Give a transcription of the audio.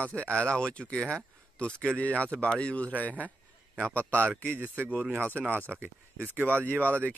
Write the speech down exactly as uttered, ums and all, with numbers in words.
से ऐरा हो चुके हैं, तो उसके लिए यहाँ से बाड़ी यूज रहे हैं यहाँ पर तार की, जिससे गोरू यहाँ से ना आ सके। इसके बाद ये वाला देखिए।